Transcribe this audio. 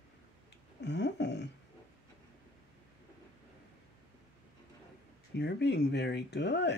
Oh. You're being very good.